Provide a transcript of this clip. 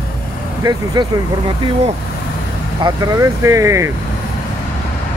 De Suceso Informativo a través de